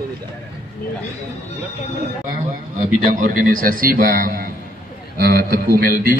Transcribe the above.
Bidang organisasi Bang Teguh Meldi.